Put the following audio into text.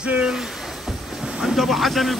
عند أبو حسن.